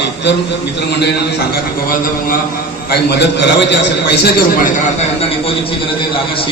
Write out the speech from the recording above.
इतर मित्रमंडळींना सांगा की बाबा, जर तुम्हाला काही मदत करावयाची असेल पैशाच्या रूपाने, कारण आता यांना डिपॉझिटची गरज आहे, जागा.